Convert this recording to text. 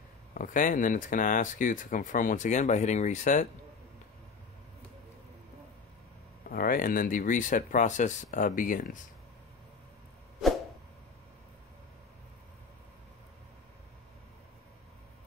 Okay, and then it's going to ask you to confirm once again by hitting reset. Alright, and then the reset process begins.